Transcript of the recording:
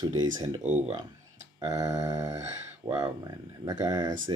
Today's handover. Wow, man. Like I said,